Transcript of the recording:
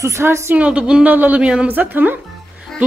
Susarsın yolda, bunu da alalım yanımıza, tamam.